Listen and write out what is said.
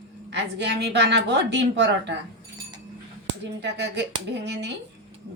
আজকে আমি বানাবো ডিম পরোটা। ডিমটাকে আগে ভেঙে নিই।